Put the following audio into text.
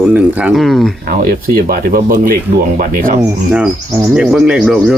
หนึ่งครั้ง เอา FC บาทที่ว่าเบิ่งเลขดวงบัดนี้ครับ นะอยากเบิ่งเลขดวงอยู่